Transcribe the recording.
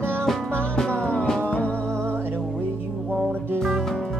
Now, mama, any way you wanna do.